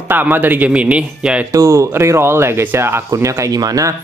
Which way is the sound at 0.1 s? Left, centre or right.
Right.